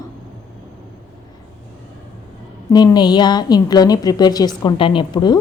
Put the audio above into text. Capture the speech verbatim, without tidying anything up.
నేను నెయ్యి ఇంట్లోనే ప్రిపేర్ చేసుకుంటాను ఎప్పుడు.